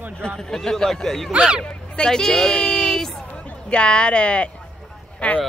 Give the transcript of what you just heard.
We'll do it like that. You can let go. Say cheese. Got it. All right.